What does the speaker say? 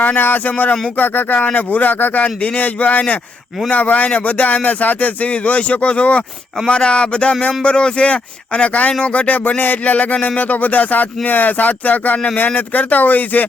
અને આ છે મારા મુકા કાકા અને ભૂરા કાકા અને દિનેશભાઈ ને મુનાભાઈ ને બધા અમે સાથે જ જોઈ શકો છો. અમારા આ બધા મેમ્બરો છે અને કાંઈ ન ઘટે, બને એટલે લગન અમે તો બધા સાથ સહકારને મહેનત કરતા હોઈએ છે.